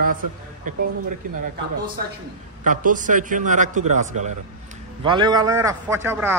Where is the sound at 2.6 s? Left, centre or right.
Right.